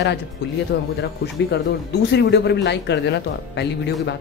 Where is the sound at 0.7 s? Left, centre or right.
Left.